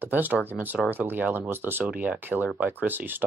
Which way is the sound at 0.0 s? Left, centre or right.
Right.